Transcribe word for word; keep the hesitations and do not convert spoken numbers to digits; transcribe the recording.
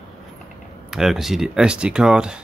Here you can see the S D card.